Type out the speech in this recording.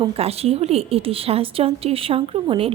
এবং কাশি হলে এটি শ্বাসযন্ত্রের সংক্রমণের।